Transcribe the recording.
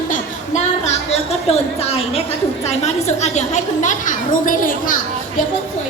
แบบน่ารักแล้วก็โดนใจนะคะถูกใจมากที่สุดอ่ะเดี๋ยวให้คุณแม่ถ่ายรูปได้เลยค่ะ เดี๋ยวคนสวย